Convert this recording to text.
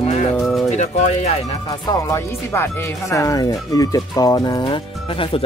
เลย มีตะกอใหญ่ๆนะคะ220 บาทเองเท่านั้น ใช่เนี่ยมีอยู่7กอนะถ้าใครสนใจ